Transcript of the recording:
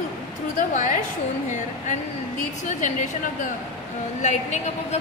Through the wire shown here and leads to the generation of the lightening up of the